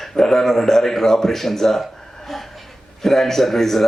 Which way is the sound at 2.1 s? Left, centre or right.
Centre.